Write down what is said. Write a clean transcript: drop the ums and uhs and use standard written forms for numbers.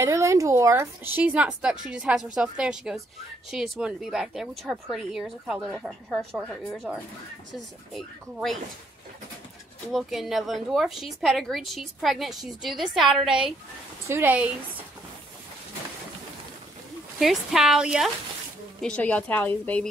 Netherland Dwarf. She's not stuck. She just has herself there. She goes, she just wanted to be back there, which her pretty ears. Look how little her short her ears are. This is a great looking Netherland Dwarf. She's pedigreed. She's pregnant. She's due this Saturday. 2 days. Here's Talia. Let me show y'all Talia's baby.